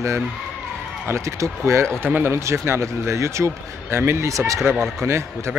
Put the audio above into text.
على تيك توك، وأتمنى لو انت شايفني على اليوتيوب اعمل لي subscribe على القناة وتابعني.